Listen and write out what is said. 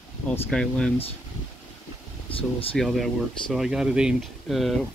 All sky lens. So we'll see how that works. So I got it aimed.